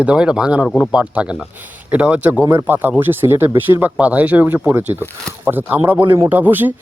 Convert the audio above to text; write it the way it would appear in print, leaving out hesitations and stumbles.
দেওয়া হয়, এটা ভাঙানোর কোনো পার্ট থাকে না। এটা হচ্ছে গমের পাতা ভুসি, সিলেটে বেশিরভাগ পাতা হিসেবে বেশি পরিচিত। অর্থাৎ আমরা বলি মোটা ভুসি।